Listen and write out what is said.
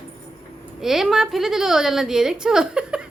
এ মা ফেলে দিল জানলা দিয়ে, দেখছো?